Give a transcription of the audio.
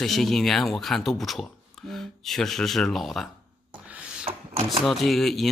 这些银元我看都不错，确实是老的。你知道这个银。